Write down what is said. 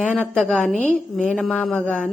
మేనత్త గాని మేనమామ గాని.